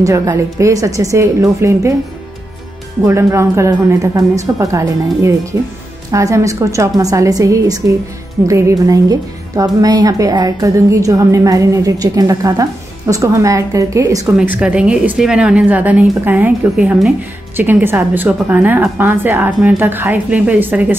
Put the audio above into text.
Ginger garlic paste अच्छे से low flame पे golden brown colour होने तक हमने इसको पका लेना है। ये देखिए, आज हम इसको चॉप मसाले से ही इसकी ग्रेवी बनाएंगे। तो अब मैं यहाँ पे ऐड कर दूंगी जो हमने मैरिनेटेड चिकन रखा था, उसको हम ऐड करके इसको मिक्स कर देंगे। इसलिए मैंने ऑनियन ज़्यादा नहीं पकाए हैं क्योंकि हमने चिकन के साथ भी इसको पकाना है। अब 5 से 8 मिनट तक हाई फ्लेम पे इस तरीके से।